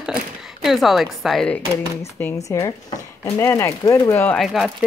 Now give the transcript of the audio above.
He was all excited getting these things here. And then at Goodwill, I got